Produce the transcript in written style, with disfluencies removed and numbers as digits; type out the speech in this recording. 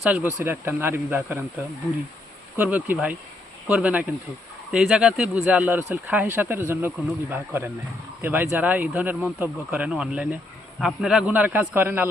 বছরের একটা নারী বিবাহ করেন তো বুড়ি করবে কি ভাই? করবে না কিন্তু। তো এই জায়গাতে বুঝে আল্লাহ রসুল খাহিসাতের জন্য কোনো বিবাহ করেন নাই। তো ভাই যারা এই ধরনের মন্তব্য করেন অনলাইনে, আপনারা গুনার কাজ করেন।